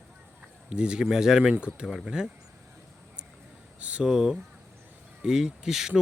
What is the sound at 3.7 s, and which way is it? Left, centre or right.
Speech, right.